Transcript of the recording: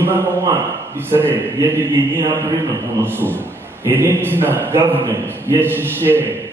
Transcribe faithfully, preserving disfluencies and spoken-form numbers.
No a bisa dɛ yɛde yɛni abere ne ho no so. Ɛno nti na government yɛhyehyɛ.